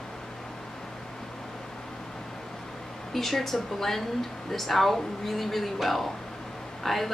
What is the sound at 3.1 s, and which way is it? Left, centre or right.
A woman's voice, centre.